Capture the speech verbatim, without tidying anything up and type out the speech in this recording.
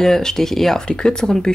Stehe ich eher auf die kürzeren Bücher.